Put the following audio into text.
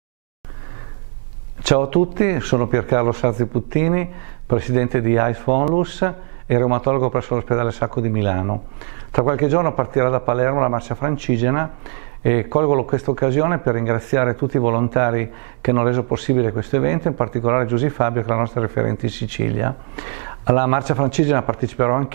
Ciao a tutti, sono Piercarlo Sarzi Puttini, presidente di AISF Onlus e reumatologo presso l'ospedale Sacco di Milano. Tra qualche giorno partirà da Palermo la Marcia Francigena e colgo questa occasione per ringraziare tutti i volontari che hanno reso possibile questo evento, in particolare Giusy Fabio, che è la nostra referente in Sicilia. Alla Marcia Francigena parteciperò anch'io.